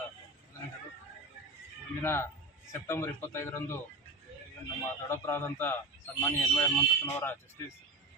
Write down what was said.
ವಂದನೆಗಳು. ಮುಂದಿನ ಸೆಪ್ಟೆಂಬರ್ 25ರಂದು ನಮ್ಮ ದೊಡ್ಡಪ್ಪರಾದಂಥ ಸನ್ಮಾನ್ಯ ಎನ್.ವೈ. ಹನುಮಂತಪ್ಪನವರ ಜಸ್ಟಿಸ್.